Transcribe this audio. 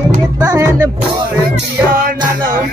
ᱛᱟᱦᱮᱱ ᱯᱚᱨ ᱯᱤᱭᱳ ᱱᱟᱞᱚᱢ᱾